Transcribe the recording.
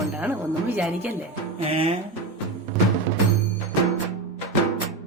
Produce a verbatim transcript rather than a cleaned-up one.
കൊണ്ടാണ്, ഒന്നും വിചാരിക്കല്ലേ. ഏ.